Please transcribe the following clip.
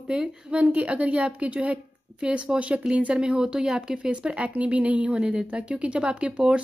even कि अगर ये आपके जो है फेस वॉश या क्लींजर में हो तो ये आपके फेस पर एक्ने भी नहीं होने देता, क्योंकि जब आपके पोर्स